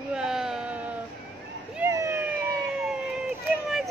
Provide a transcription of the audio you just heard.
কি মজা।